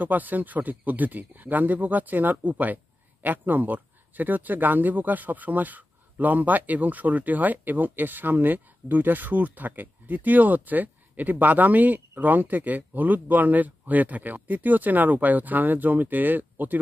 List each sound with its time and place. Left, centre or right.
0.0 s speech: right